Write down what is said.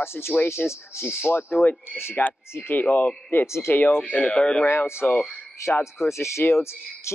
Situations. She fought through it. And she got the TKO in the third round. So shout out to Claressa Shields.